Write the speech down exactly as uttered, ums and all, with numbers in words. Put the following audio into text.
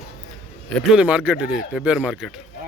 ఎట్లుంది మార్కెట్ ఇది, పెబ్బేరు మార్కెట్?